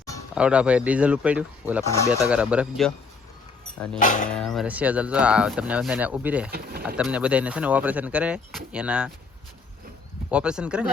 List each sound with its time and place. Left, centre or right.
0.3 s speech: centre
4.0 s speech: left
4.3 s speech: centre
6.5 s speech: right
6.8 s speech: centre
10.3 s speech: centre